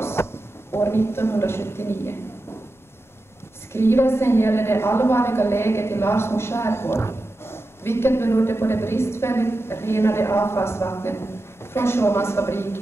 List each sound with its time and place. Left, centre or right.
0.0 s a man's voice: left
3.7 s a woman's voice: left